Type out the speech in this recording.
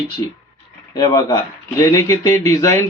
हे बघा, जेणे की ते डिझाईन.